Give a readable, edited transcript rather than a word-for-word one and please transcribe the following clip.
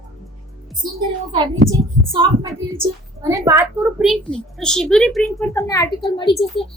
સુંદર એવો ફેબ્રિક છે, soft material છે. અને વાત કરું પ્રિન્ટની, તો શિબરી પ્રિન્ટ પર તમને આર્ટિકલ મળી જશે.